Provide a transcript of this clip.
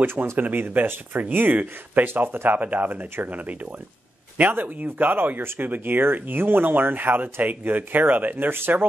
Which one's going to be the best for you based off the type of diving that you're going to be doing. Now that you've got all your scuba gear, you want to learn how to take good care of it. And there's several